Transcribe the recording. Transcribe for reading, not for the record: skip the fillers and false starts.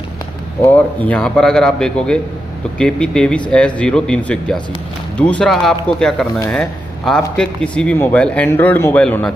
और यहाँ पर अगर आप देखोगे तो KP23S0381। दूसरा आपको क्या करना है, आपके किसी भी mobile, Android mobile होना।